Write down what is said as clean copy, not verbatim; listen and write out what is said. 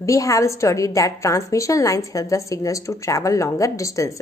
We have studied that transmission lines help the signals to travel longer distance.